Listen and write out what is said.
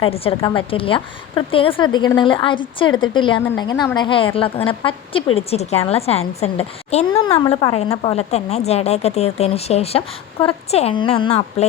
അരിച്ചെടുക്കാൻ പറ്റില്ല. പ്രത്യേകം ശ്രദ്ധിക്കണം, നിങ്ങൾ അരിച്ചെടുത്തിട്ടില്ല എന്നുണ്ടെങ്കിൽ നമ്മുടെ ഹെയറിലൊക്കെ ഇങ്ങനെ പറ്റി പിടിച്ചിരിക്കാനുള്ള ചാൻസ് ഉണ്ട്. എന്നും നമ്മൾ പറയുന്ന പോലെ തന്നെ ജടയൊക്കെ തീർത്തതിന് ശേഷം കുറച്ച് എണ്ണ ഒന്ന് അപ്ലൈ